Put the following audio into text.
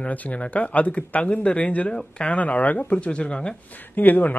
நினச்சிங்கனாக்கா அதுக்கு தகுந்த ரேஞ்சில் கேனன் அழகாக பிரித்து வச்சிருக்காங்க. நீங்கள் எது வேணாலும்.